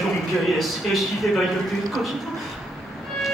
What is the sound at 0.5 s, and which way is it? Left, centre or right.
Speech, centre.